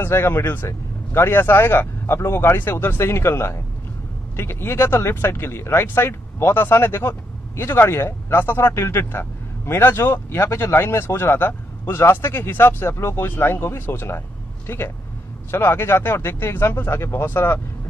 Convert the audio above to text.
रहेगा मिडिल से, गाड़ी ऐसा आएगा, आप लोगों को गाड़ी से उधर से ही निकलना है, ठीक है। ये गया तो लेफ्ट साइड के लिए। राइट साइड बहुत आसान है। देखो ये जो गाड़ी है रास्ता थोड़ा टिल्टेड था, मेरा जो यहाँ पे जो लाइन में सोच रहा था उस रास्ते के हिसाब से आप लोगों को इस लाइन को भी सोचना है, ठीक है। चलो आगे जाते हैं और देखते हैं एग्जाम्पल्स। आगे बहुत सारा।